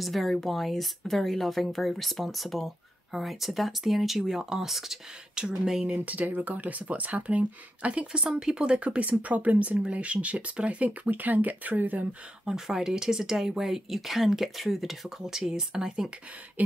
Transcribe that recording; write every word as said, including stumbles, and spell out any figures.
Very wise, very loving, very responsible. All right, so that's the energy we are asked to remain in today, regardless of what's happening. I think for some people there could be some problems in relationships, but I think we can get through them on Friday. It is a day where you can get through the difficulties, and I think in